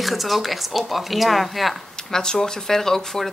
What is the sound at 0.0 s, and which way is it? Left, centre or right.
Speech, centre.